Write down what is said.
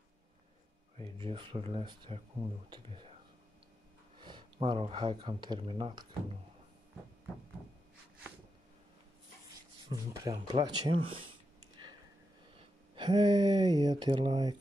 Păi gesturile astea cum le utilizează? Mă rog, hai că am terminat, că nu prea îmi place. Hei, ia te like.